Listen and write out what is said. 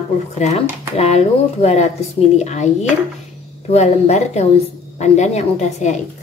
gram, lalu 200 ml air, 2 lembar daun pandan yang udah saya ikat.